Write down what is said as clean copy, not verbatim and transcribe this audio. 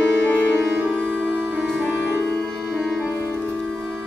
(no speech)